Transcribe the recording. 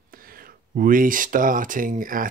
Restarting at